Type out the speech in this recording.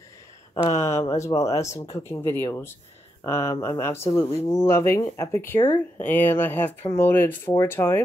As well as some cooking videos. I'm absolutely loving Epicure, and I have promoted 4 times.